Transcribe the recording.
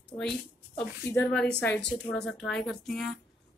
तो भाई अब इधर वाली साइड से थोड़ा सा ट्राई करते हैं।